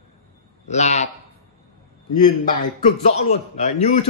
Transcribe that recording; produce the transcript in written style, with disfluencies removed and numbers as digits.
Là nhìn bài cực rõ luôn. Đấy, như.